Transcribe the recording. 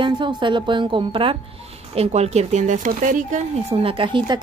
Ustedes lo pueden comprar en cualquier tienda esotérica. Es una cajita.